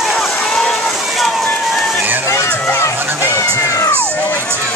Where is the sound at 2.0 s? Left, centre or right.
Right.